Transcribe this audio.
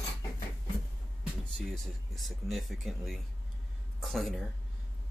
You see it's significantly cleaner.